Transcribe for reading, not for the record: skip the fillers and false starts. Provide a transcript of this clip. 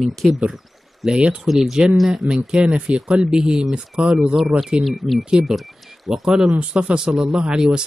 من كبر. لا يدخل الجنة من كان في قلبه مثقال ذرة من كبر. وقال المصطفى صلى الله عليه وسلم.